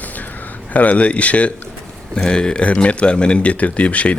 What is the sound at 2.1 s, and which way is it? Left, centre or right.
Speech, centre.